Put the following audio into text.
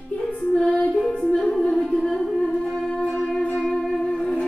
Gitme, gitme gel.